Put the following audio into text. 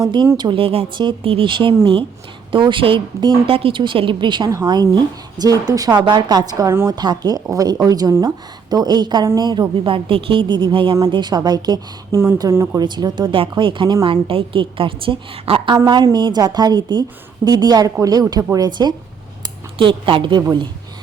দিন চলে গেছে 30শে মে। তো সেই দিনটা কিছু সেলিব্রেশন হয়নি, যেহেতু সবার কাজকর্ম থাকে ওই জন্য। তো এই কারণে রবিবার দেখেই দিদিভাই আমাদের সবাইকে নিমন্ত্রণ করেছিল। তো দেখো এখানে মানটাই কেক কাটছে, আর আমার মেয়ে যথারীতি দিদি আর কোলে উঠে পড়েছে কেক কাটবে বলে।